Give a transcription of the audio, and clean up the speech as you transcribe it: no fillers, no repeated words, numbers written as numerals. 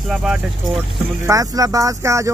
Faisalabad Discord समुद्री। फैसलाबाद का जो।